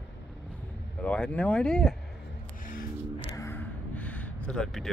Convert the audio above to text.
Although I had no idea that I'd be